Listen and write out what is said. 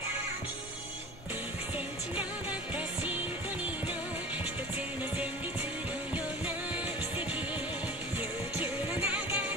幾千散らばったシンフォニーの一つの旋律のような奇跡。悠久の中。